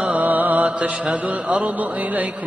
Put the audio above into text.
تشهد الأرض إليكم.